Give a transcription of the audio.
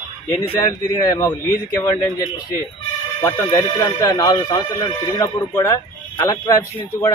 ఎన్నిసార్లు తిరిగినా మాకు లీజుకి ఇవ్వండి అని చెప్పేసి మొత్తం దళితులంతా 4 సంవత్సరాలు తిరిగినప్పుడు కూడా కలెక్టర్ ఆఫీస్ నుంచి కూడా.